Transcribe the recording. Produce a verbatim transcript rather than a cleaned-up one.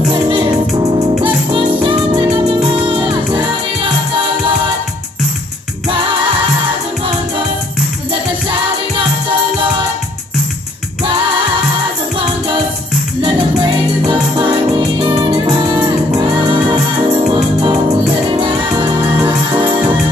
Say this. Let the shouting of the Lord, let the shouting of the Lord rise among us. Let the shouting of the Lord rise among us. Let the praises of our King, let it rise, rise among us. Let it rise.